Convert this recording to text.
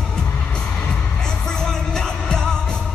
Everyone.